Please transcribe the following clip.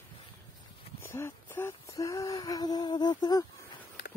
Та-та-та-да-да-да.